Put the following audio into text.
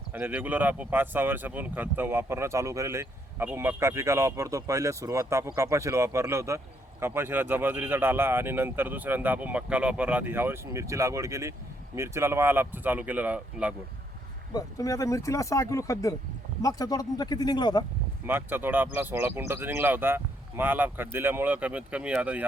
आणि रेग्युलर आपण 5-6 वर्षापासून खत वापरणं चालू केलेलं आहे. आपण मक्का पिकाला वापरतो. पहिले सुरुवात आपण कपाशीला वापरलं होतं. कपाशीला जबरदस्तीचा डाला आणि नंतर दुसऱ्यांदा आपण मक्काला वापरला. आता ह्या वर्षी मिरची लागवड केली. मिरचीला महालाभचं चालू केलं लागवड. बरं, तुम्ही आता मिरचीला 6 किलो खत दिलं. मागचा तोडा तुमचा किती निघाला होता? मागचा तोडा आपला 16 क्विंटलचा निघाला होता. महालाभ खत दिल्यामुळं कमीत कमी आता ह्या.